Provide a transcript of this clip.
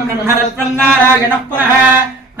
బ్రహ్మరత్నారాయణ పునః.